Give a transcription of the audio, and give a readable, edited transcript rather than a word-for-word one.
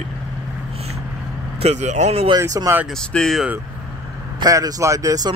Because the only way somebody can steal pallets like that,